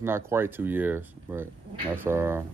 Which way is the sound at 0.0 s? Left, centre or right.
Centre.